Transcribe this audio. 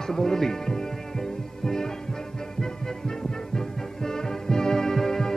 To be.